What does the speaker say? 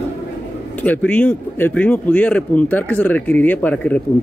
El priismo pudiera repuntar, ¿qué se requeriría para que repuntara?